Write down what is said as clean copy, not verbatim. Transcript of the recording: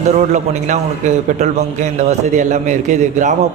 இந்த ரோட்டில் போனீங்கன்னா உங்களுக்கு பெட்ரோல் பங்க்கு இந்த வசதி எல்லாமே இருக்குது. இது கிராம.